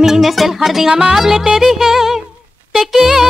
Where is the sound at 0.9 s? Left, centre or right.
Right.